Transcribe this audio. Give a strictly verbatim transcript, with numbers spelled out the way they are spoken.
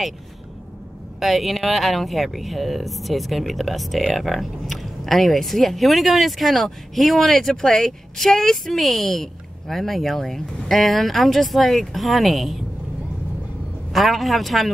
But you know what? I don't care because today's gonna be the best day ever. Anyway, so yeah, he wouldn't go in his kennel. He wanted to play Chase Me. Why am I yelling? And I'm just like, honey, I don't have time to